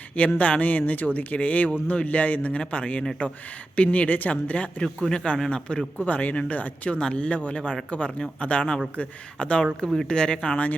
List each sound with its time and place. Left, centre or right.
0.3 s speech: left
6.0 s speech: left